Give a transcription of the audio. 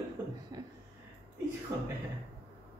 Thik age.